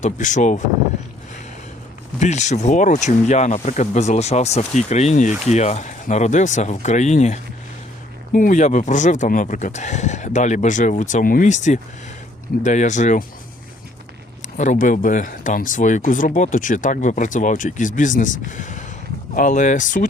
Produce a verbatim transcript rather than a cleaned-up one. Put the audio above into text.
Пішов більше вгору, чим я, наприклад, би залишався в тій країні, в якій я народився, в Україні. Ну, я би прожив там, наприклад, далі би жив у цьому місті, де я жив, робив би там свою якусь роботу, чи так би працював, чи якийсь бізнес. Але суть.